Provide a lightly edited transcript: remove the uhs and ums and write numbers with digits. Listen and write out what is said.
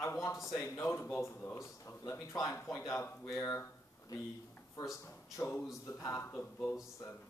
I want to say no to both of those. Okay. Let me try and point out where we first chose the path of Bose and